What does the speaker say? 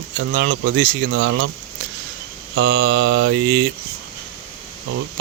എന്നാണ് പ്രതീക്ഷിക്കുന്നത്. കാരണം ഈ